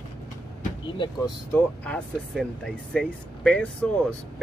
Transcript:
Y le costó a 66 pesos.